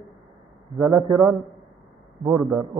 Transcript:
The lateral border.